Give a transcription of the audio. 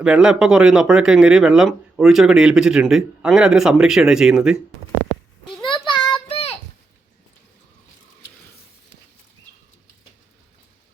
വെള്ളം എപ്പോൾ കുറയുന്നു അപ്പോഴൊക്കെ ഇങ്ങനെ വെള്ളം ഒഴിച്ചൊക്കെ ഏൽപ്പിച്ചിട്ടുണ്ട്. അങ്ങനെ അതിനെ സംരക്ഷണം ചെയ്യുന്നത്. പാമ്പ്.